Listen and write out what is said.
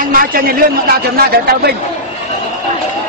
មកចេញឲ្យលឿនមកដល់ចំណាត្រូវទៅវិញ។